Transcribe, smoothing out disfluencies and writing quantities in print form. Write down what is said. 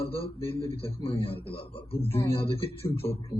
Belli bir takım önyargılar var. Bu dünyadaki tüm toplum.